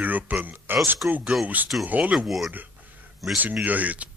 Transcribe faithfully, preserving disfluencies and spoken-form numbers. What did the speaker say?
Gruppen Asco Goes to Hollywood med sin nya hit.